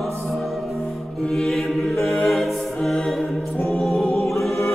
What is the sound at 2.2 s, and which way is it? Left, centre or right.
Choir, centre.